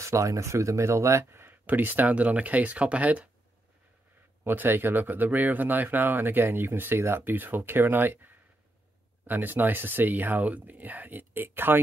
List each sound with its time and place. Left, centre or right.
0.0 s speech: right; by 3.3 s centre
4.5 s speech: right